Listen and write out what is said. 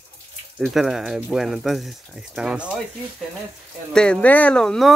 Bueno, entonces ahí estamos. Bueno, hoy sí tenés el honor. Tenelo, no.